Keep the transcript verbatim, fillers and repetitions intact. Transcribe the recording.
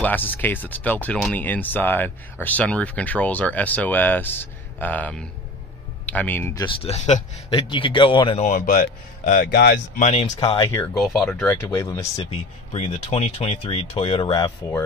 Glasses case that's felted on the inside, our sunroof controls, our S O S. Um, I mean, just you could go on and on, but uh, guys, my name's Kai here at Gulf Auto Direct in Waveland, Mississippi, bringing the twenty twenty-three Toyota RAV four.